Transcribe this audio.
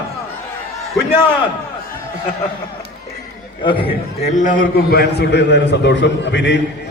Kunhan. Okay, എല്ലാവർക്കും fans ഉണ്ട്. എന്തായാലും സന്തോഷം. അപ്പൊ ഇനി.